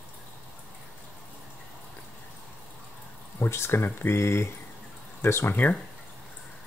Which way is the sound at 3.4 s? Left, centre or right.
Left.